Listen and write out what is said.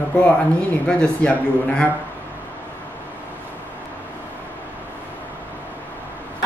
แล้วก็อันนี้เนี่ยก็จะเสียบอยู่นะครับ